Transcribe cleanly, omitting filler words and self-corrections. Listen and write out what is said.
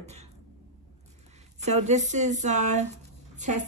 So this is test.